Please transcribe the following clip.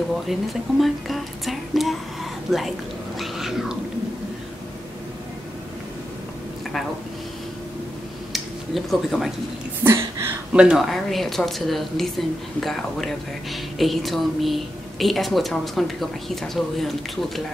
Walked in, it's like, oh my God, turn up, like loud. I'm out. Let me go pick up my keys. But no, I already had talked to the leasing guy or whatever, and he told me, he asked me what time I was going to pick up my keys. I told him 2 o'clock.